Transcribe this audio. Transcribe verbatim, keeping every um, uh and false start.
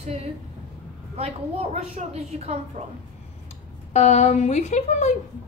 Two, like what restaurant did you come from? Um, we came from like.